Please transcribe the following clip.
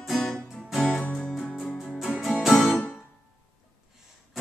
(no speech)